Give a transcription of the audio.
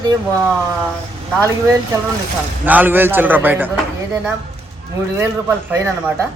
4000 చిల్లర ఉంది సార్. 4000 చిల్లర బయట. ఏదైనా 3000 రూపాయల పైన అనమాట.